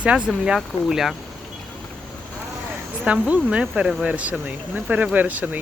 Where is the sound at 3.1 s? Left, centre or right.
Centre.